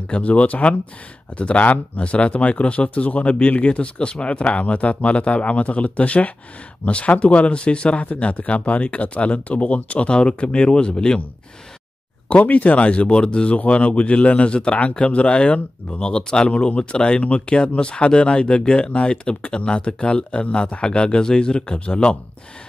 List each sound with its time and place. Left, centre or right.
0.1 s speech: left
12.3 s speech: left